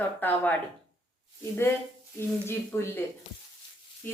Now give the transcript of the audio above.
തൊട്ടാവാടി, ഇത് ഇഞ്ചിപ്പുല്ല്.